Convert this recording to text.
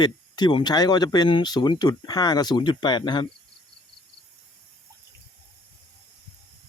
ที่ผมใช้ก็จะเป็น 0.5 กับ 0.8 นะครับ